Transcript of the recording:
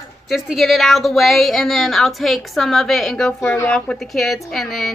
Just to get it out of the way, and then I'll take some of it and go for a walk with the kids, and then